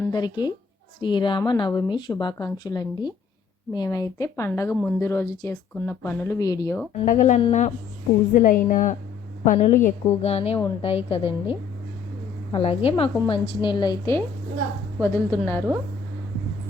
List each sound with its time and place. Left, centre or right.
0.0 s speech: centre
7.0 s a woman's voice: left; by 15.6 s centre